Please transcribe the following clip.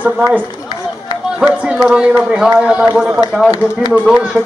18. V ciljno ravnino prihaja, najbolje pa kaže Tino Dolšek.